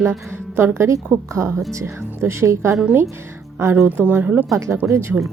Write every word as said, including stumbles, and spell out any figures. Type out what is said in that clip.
তরকারি খুব খাওয়া হচ্ছে, তো সেই কারণেই আরও তোমার হলো পাতলা করে ঝোল।